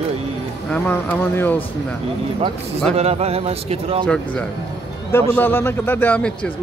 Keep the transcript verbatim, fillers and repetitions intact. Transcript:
İyi iyi. Aman aman iyi olsun da. İyi iyi. Bak sizle Bak. beraber hemen scatter'ı aldık. Çok güzel. Double alana kadar devam edeceğiz.